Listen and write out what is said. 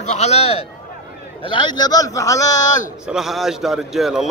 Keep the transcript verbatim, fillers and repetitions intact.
حلال، العيد لبلف حلال. صراحة اجدع رجال الله.